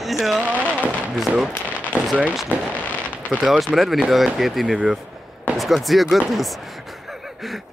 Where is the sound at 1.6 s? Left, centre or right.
Right.